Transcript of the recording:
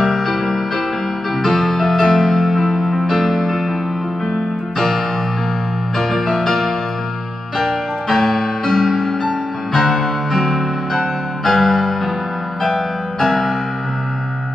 (no speech)